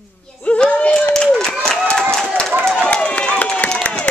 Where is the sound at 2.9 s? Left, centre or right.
Left.